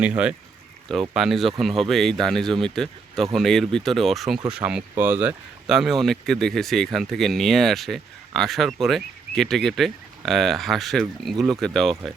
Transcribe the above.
হয়। তো পানি যখন হবে এই ধানি জমিতে, তখন এর ভিতরে অসংখ্য শামুক পাওয়া যায়। তো আমি অনেককে দেখেছি এখান থেকে নিয়ে আসে, আসার পরে কেটে কেটে হাঁসের গুলোকে দেওয়া হয়।